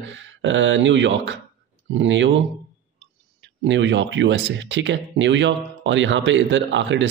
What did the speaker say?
New York, New York USA, ठीक है, New York. और यहाँ पे इधर आखिरी।